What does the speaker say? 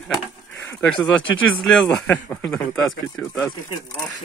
Так что с вас чуть-чуть слезло. Можно вытаскивать и вытаскивать.